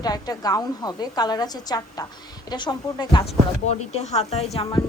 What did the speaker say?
এটা একটা গাউন হবে, কালার আছে চারটা। এটা সম্পূর্ণ কাজ করা, বডিতে, হাতায়, জামার।